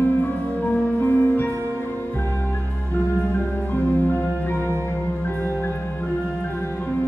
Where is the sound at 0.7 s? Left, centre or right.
Left.